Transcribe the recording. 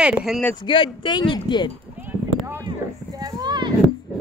And that's a good thing you did.